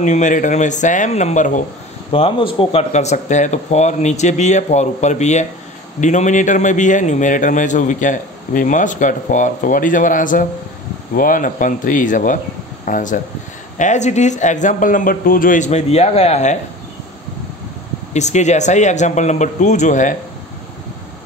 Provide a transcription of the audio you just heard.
Numerator में same number हो तो हम उसको कट कर सकते हैं। तो 4 नीचे भी है, 4 ऊपर भी है, डिनोमिनेटर में भी है, न्यूमरेटर में, so we must cut 4। तो what is our answer? 1/3 is our answer. As it is example number 2 जो इसमें दिया गया है, इसके जैसा ही एग्जाम्पल नंबर 2 जो है।